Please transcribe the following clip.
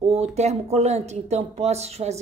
O termocolante, então posso fazer.